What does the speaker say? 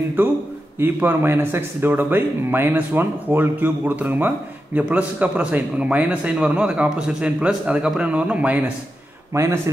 Into e power minus x divide by minus 1 whole cube கொடுத்துருங்கம்மா. இங்கே ப்ளஸ்க்கு அப்புறம் sign, இங்கே minus sign வரணும், அதுக்கு opposite sign plus, அதுக்கப்புறம் என்ன வரணும்? மைனஸ். மைனஸ்.